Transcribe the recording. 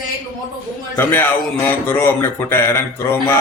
એટલું મોટું ઘૂમર. તમે આવું ન કરો, અમને ખોટા હેરાન કરો.